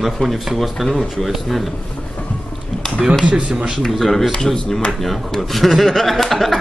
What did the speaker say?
На фоне всего остального, чего сняли. Да и вообще все машины взяли. Корвет что-то снимать неохота.